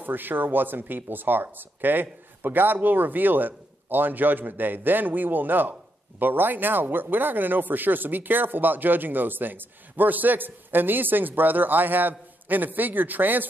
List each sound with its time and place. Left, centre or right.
0.0 s speech: right